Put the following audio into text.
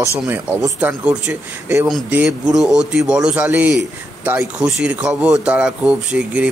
দশমে অবস্থান করছে এবং দেবগুরু অতি বলশালী, তাই খুশির খবর, তারা খুব শিগগিরই।